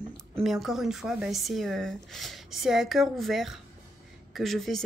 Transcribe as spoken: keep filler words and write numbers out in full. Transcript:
Mais encore une fois, bah, c'est euh, c'est à cœur ouvert que je fais.